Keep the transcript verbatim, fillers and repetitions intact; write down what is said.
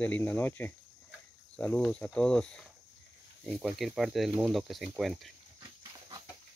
Linda noche. Saludos a todos en cualquier parte del mundo que se encuentren.